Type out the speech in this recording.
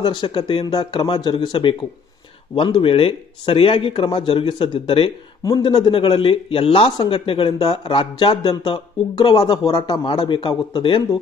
ಪಾರದರ್ಶಕತೆಯಿಂದ ಕ್ರಮ ಜರುಗಿಸಬೇಕು. ಒಂದು ವೇಳೆ ಸರಿಯಾಗಿ ಕ್ರಮ ಜರುಗಿಸದಿದ್ದರೆ ಮುಂದಿನ ದಿನಗಳಲ್ಲಿ ಎಲ್ಲಾ ಸಂಘಟನೆಗಳಿಂದ ರಾಜ್ಯಾದ್ಯಂತ ಉಗ್ರವಾದ ಹೋರಾಟ ಮಾಡಬೇಕಾಗುತ್ತದೆ ಎಂದು.